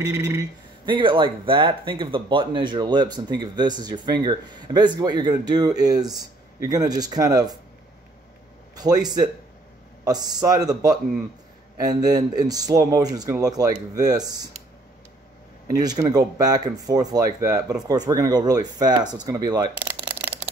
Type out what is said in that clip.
Think of it like that. Think of the button as your lips and think of this as your finger. And basically what you're going to do is you're going to just kind of place it aside of the button, and then in slow motion it's going to look like this. And you're just going to go back and forth like that. But of course we're going to go really fast, so it's going to be like.